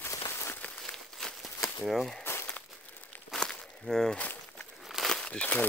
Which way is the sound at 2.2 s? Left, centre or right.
Left.